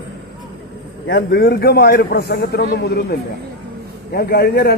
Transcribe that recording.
ഞാൻ ദീർഘമായൊരു പ്രസംഗത്തിനൊന്നും മുതിരുന്നില്ല. ഞാൻ കഴിഞ്ഞ